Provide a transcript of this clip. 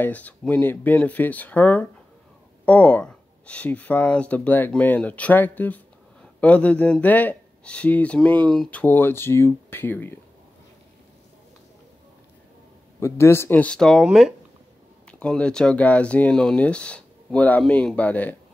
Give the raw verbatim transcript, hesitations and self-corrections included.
When it benefits her or she finds the black man attractive. Other than that, she's mean towards you, period. With this installment, I'm gonna let y'all guys in on this, what I mean by that.